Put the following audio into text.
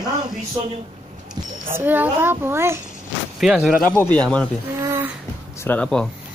Nah, bisonyo. Surat apo, eh? Pia, surat apo, Pia? Mano, Pia? Nah. Surat apo?